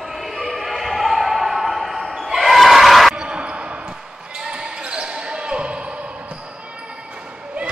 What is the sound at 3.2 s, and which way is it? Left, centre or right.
Basketball bounce, right.